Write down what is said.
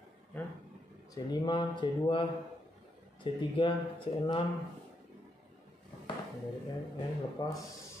Ya. C5, C2, C3, C6, dari N, N lepas.